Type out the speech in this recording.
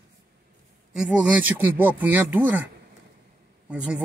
Um volante com boa punhadura, mas um